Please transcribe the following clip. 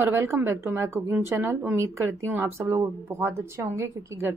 और welcome back to my cooking channel. उम्मीद करती हूँ आप सब लोग बहुत अच्छे होंगे, क्योंकि घर।